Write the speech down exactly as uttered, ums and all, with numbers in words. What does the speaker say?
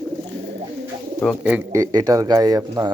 এবং এটার গায়ে আপনার।